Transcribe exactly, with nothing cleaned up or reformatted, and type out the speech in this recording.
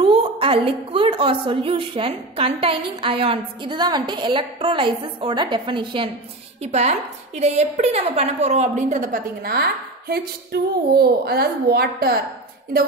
Through a liquid or solution containing ions. இதுதான் வந்துட்டு electrolysis ஓட டெஃபனிஷன். இப்போ இதை எப்படி நம்ம பண்ண போகிறோம் அப்படின்றத பார்த்தீங்கன்னா, ஹெச் டூ ஓ, அதாவது வாட்டர், இந்த.